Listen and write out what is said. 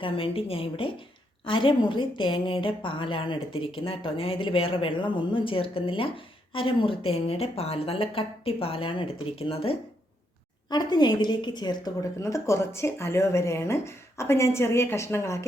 വേണ്ടി ഞാൻ ഇവിടെ അരമുറി തേങ്ങയുടെ പാലാണ് എടുത്തിരിക്കുന്നത് കേട്ടോ. ഞാൻ ഇതിൽ വേറെ വെള്ളമൊന്നും ചേർക്കുന്നില്ല. അരമുറി തേങ്ങയുടെ പാൽ, നല്ല കട്ടി പാലാണ് എടുത്തിരിക്കുന്നത്. അടുത്ത് ഞാൻ ഇതിലേക്ക് ചേർത്ത് കൊടുക്കുന്നത് കുറച്ച് അലോവേരയാണ്. അപ്പം ഞാൻ ചെറിയ കഷ്ണങ്ങളാക്കി.